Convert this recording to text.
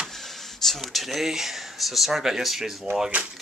So today, sorry about yesterday's vlog. It